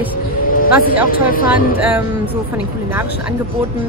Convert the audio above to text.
Was ich auch toll fand, so von den kulinarischen Angeboten.